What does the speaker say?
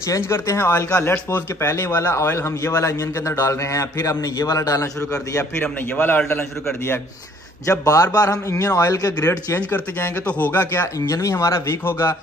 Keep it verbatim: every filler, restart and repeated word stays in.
Change करते हैं oil का, let's suppose कि पहले वाला ऑयल हम ये वाला इंजन के अंदर डाल रहे हैं, फिर हमने ये वाला डालना शुरू कर दिया, फिर हमने ये वाला ऑयल डालना शुरू कर दिया। जब बार बार हम इंजन ऑयल के ग्रेड चेंज करते जाएंगे तो होगा क्या, इंजन भी हमारा वीक होगा।